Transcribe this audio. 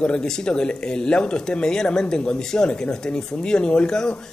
Requisito que el auto esté medianamente en condiciones, que no esté ni fundido ni volcado.